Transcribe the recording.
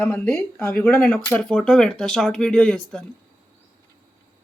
మంది. అవి కూడా నేను ఒకసారి ఫోటో పెడతా, షార్ట్ వీడియో చేస్తాను.